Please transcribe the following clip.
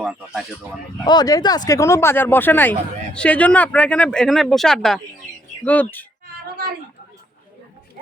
ও, যেহেতু আজকে কোনো বাজার বসে নাই, সেই জন্য আপনারা এখানে এখানে বসে আড্ডা। গুড।